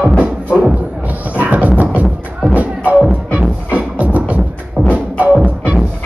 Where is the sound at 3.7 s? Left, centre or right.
Right.